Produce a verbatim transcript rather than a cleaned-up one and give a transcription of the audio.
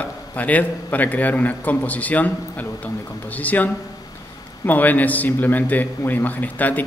Pared para crear una composición, al botón de composición. Como ven, es simplemente una imagen estática.